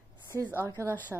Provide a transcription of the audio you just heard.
Siz arkadaşlar.